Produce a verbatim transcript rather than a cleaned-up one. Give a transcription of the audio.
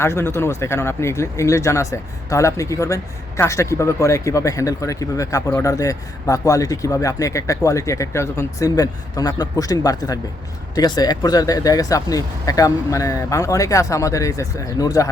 আসবেন নতুন অবস্থায়, কারণ আপনি ইংলিশ জানা আছে, তাহলে আপনি কী করবেন, কাজটা কীভাবে করে, কীভাবে হ্যান্ডেল করে, কীভাবে কাপড় অর্ডার দেয় বা কোয়ালিটি কীভাবে, আপনি এক একটা কোয়ালিটি এক একটা যখন চিনবেন তখন আপনার পোস্টিং বাড়তে থাকবে, ঠিক আছে। এক পর্যায়ে দেখা গেছে আপনি একটা মানে বাংলা অনেকে আছে আমাদের এই যে নূরজাহান।